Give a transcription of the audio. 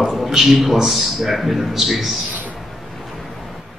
Opportunity costs that metaverse space.